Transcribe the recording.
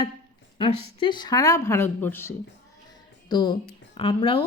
আসছে সারা ভারতবর্ষে। তো আমরাও।